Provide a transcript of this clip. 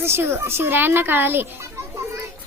शिवरायांना कळाले.